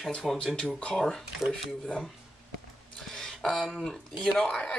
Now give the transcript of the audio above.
Transforms into a car. Very few of them. You know, I